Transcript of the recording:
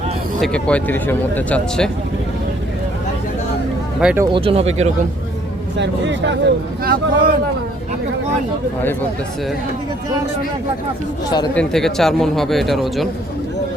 থেকে 35-এর মধ্যে চাচ্ছে। ভাই, এটা ওজন হবে কিরকম? ভাই বলতেছে 3.5 থেকে 4 মণ হবে এটার ওজন।